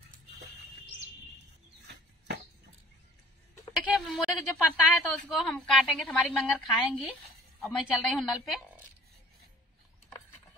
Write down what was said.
देखिए मूली का जो पत्ता है तो उसको हम काटेंगे तो हमारी मंगर खाएंगी। और मैं चल रही हूँ नल पे।